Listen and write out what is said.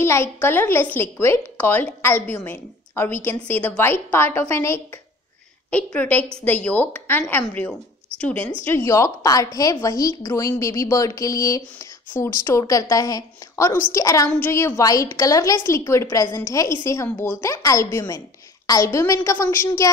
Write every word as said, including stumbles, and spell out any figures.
Like colorless liquid called albumin, or we can say the white part of an egg. It protects the yolk and embryo. Students, जो yolk part है वही growing baby bird के लिए food store करता है और उसके around जो ये white colourless liquid present है इसे हम बोलते हैं एल्ब्यूमिन। एल्ब्यूमिन का फंक्शन क्या